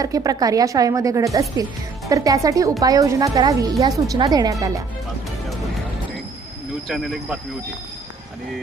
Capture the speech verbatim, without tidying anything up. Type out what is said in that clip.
प्रकार या शाळेमध्ये घडत असतील तर त्यासाठी उपाययोजना करावी या सूचना देण्यात आल्या. बातमीच्या एक न्यूज चॅनल एक बातमी होती आणि.